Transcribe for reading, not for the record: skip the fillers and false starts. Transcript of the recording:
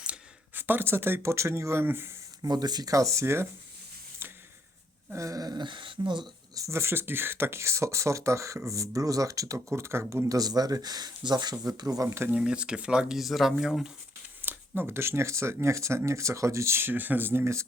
W parce tej poczyniłem modyfikację. No, we wszystkich takich sortach, w bluzach czy to kurtkach Bundeswehry zawsze wypruwam te niemieckie flagi z ramion. No, gdyż nie chcę chodzić z niemieckim.